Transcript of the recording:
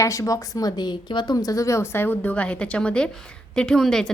Cash बॉक्समध्ये किंवा तुमचा जो व्यवसाय उद्योग आहे त्याच्यामध्ये ते ठेवून द्यायचं.